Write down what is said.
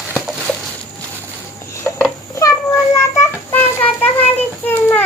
সবগুলো তো বের করতে পারছি না।